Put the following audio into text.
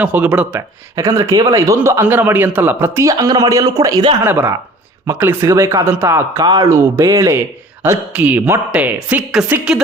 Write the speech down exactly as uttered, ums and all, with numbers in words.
ಹೋಗಿಬಿಡುತ್ತೆ. ಯಾಕಂದ್ರೆ ಕೇವಲ ಇದೊಂದು ಅಂಗನವಾಡಿ ಅಂತಲ್ಲ, ಪ್ರತಿ ಅಂಗನವಾಡಿಯಲ್ಲೂ ಕೂಡ ಇದೇ ಹಣೆ ಬರ. ಮಕ್ಕಳಿಗೆ ಸಿಗಬೇಕಾದಂತಹ ಕಾಳು, ಬೇಳೆ, ಅಕ್ಕಿ, ಮೊಟ್ಟೆ ಸಿಕ್ಕ ಸಿಕ್ಕಿದ.